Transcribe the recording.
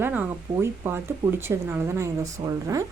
நாங்கள் போய் பார்த்து பிடிச்சதுனால தான் நான் இதை சொல்கிறேன்.